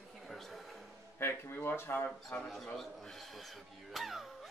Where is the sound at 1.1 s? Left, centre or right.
Left.